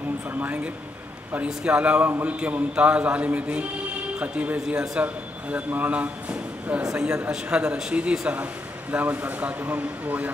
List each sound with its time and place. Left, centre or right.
0.3 s speech: right
1.6 s a man's voice: centre
6.8 s a man's voice: centre